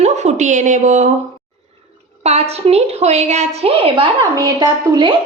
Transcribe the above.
ফুটিয়ে নেব। 5 মিনিট হয়ে গেছে, এবার আমি এটা তুলে।